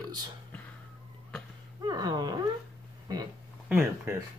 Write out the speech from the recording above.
Come here, piss.